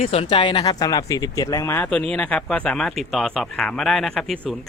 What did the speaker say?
ที่สนใจนะครับสำหรับ 47 แรงม้าตัวนี้นะครับ ก็สามารถติดต่อสอบถามมาได้นะครับที่